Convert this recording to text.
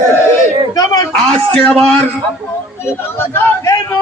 আজকে আবার।